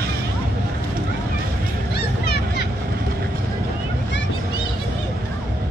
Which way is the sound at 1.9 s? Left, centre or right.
Left.